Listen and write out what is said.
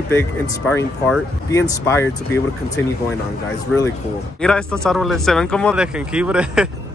Big inspiring part. Be inspired to be able to continue going on, guys. Really cool. Mira estos árboles, se ven como de jengibre.